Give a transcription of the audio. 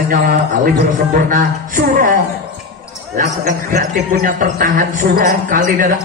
Nyala libur sempurna. Suro lakukan gerak tipunya tertahan Suro. Kali ini ada.